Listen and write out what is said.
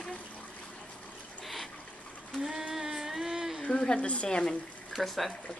Who had the salmon? Carissa.